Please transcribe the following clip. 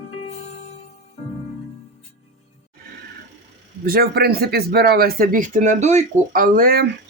Вже, в принципі, збиралася бігти на дойку, але.